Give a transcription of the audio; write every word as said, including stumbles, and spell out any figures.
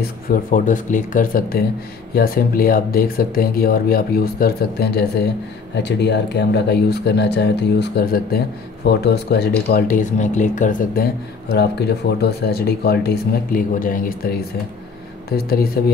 Photos click कर सकते हैं, या सिंपली आप देख सकते हैं कि और भी आप यूज़ कर सकते हैं, जैसे H D R camera का यूज़ करना चाहें तो यूज़ कर सकते हैं। फ़ोटोज़ को H D qualities में क्लिक कर सकते हैं और आपकी जो फ़ोटोज़ है H D qualities में क्लिक हो जाएंगी इस तरीके से। तो इस तरीके से भी।